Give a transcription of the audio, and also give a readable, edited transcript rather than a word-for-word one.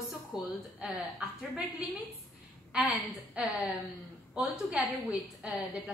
Also called Atterberg limits, and all together with the